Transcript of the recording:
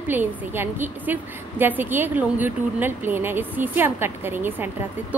Plane से, यानी कि सिर्फ जैसे कि एक लॉन्गिट्यूडनल प्लेन है, इसी से हम कट करेंगे सेंटर से।